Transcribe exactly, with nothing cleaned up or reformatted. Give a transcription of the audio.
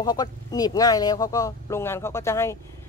เขาก็หนีบง่ายแล้วเขาก็โรงงานเขาก็จะให้